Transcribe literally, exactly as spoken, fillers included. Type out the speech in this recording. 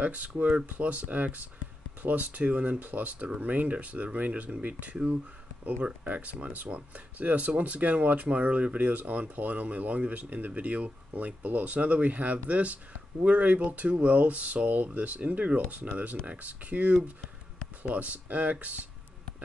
X squared plus x plus two, and then plus the remainder. So the remainder is gonna be two over x minus one. So yeah, so once again, watch my earlier videos on polynomial long division in the video link below. So now that we have this, we're able to, well, solve this integral. So now there's an x cubed plus x,